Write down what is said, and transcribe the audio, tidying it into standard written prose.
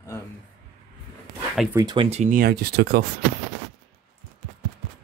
A320 Neo just took off.